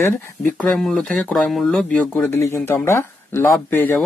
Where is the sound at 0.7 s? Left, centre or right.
Centre.